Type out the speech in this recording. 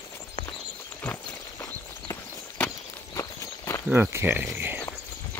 Okay.